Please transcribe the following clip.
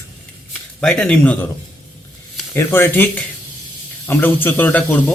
বা এটা নিম্নতর। এরপরে ঠিক আমরা উচ্চতরটা করব।